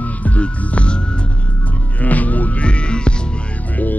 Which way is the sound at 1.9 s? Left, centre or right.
Left.